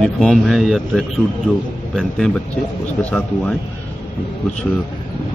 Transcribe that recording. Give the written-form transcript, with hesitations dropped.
Uniform है या track suit जो पहनते हैं बच्चे, उसके साथ वो आएँ। कुछ।